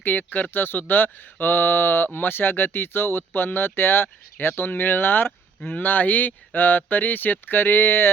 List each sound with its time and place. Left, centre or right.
0.0 s speech: left